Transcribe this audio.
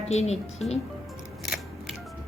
ফাটিয়ে নিচ্ছি।